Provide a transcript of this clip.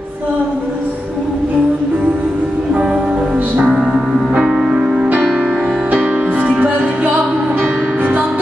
Θα βρεθούμε όλοι μαζί. Αυτή, παιδιά μου, ήταν.